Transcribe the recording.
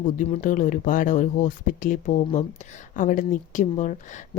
ബുദ്ധിമുട്ടുകൾ ഒരുപാട്. ഒരു ഹോസ്പിറ്റലിൽ പോകുമ്പം അവിടെ നിൽക്കുമ്പോൾ.